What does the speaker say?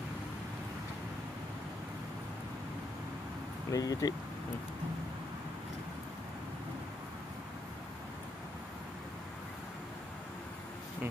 Lagi kecil.